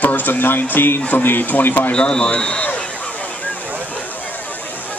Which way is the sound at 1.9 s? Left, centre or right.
Centre.